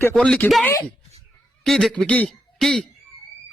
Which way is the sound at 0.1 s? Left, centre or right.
Centre.